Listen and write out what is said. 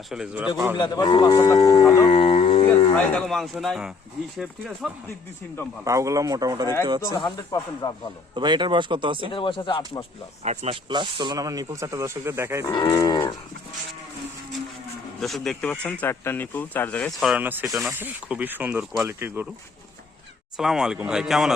আসলে জোড়া পাওয়া মিলাতে পারছি, মাশাআল্লাহ খুব ভালো। ঠিক আছে ভাই, দেখো মাংস নাই, ভি শেপ, ঠিক আছে, সব দিক দিয়ে সিমটম ভালো। পাগুলো মোটা মোটা দেখতে পাচ্ছি। 100% জাত ভালো। তো ভাই, এটার বয়স কত আছে? এটার বয়স আছে 8 মাস প্লাস। 8 মাস প্লাস। চলুন আমরা নিপুল চারটা দর্শকদের দেখাই দিই। দর্শক দেখতে পাচ্ছেন চারটা নিপুল চার জায়গায় ছড়ানো ছিটানো আছে, খুবই সুন্দর কোয়ালিটির গরু। আসসালামু আলাইকুম ভাই, কেমন?